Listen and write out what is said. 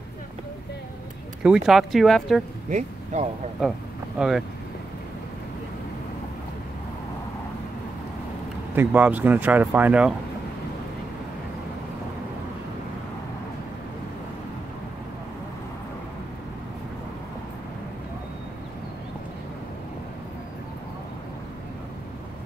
Can we talk to you after? Me? Oh, her. Oh, okay. I think Bob's going to try to find out.